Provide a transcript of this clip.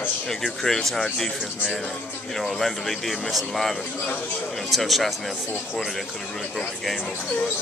Give credit to our defense, man. And, Orlando, they did miss a lot of tough shots in that fourth quarter that could have really broke the game open. But